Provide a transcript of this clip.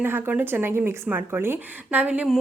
ಹಾಕ್ಕೊಂಡು ಚೆನ್ನಾಗಿ ಮಿಕ್ಸ್ ಮಾಡ್ಕೊಳ್ಳಿ. ನಾವಿಲ್ಲಿ.